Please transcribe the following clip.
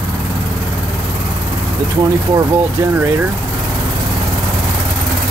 The 24 volt generator.